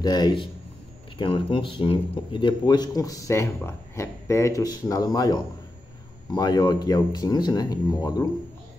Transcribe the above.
10, ficamos com 5 e depois conserva, repete o sinal do maior. O maior aqui é o 15, né, em módulo.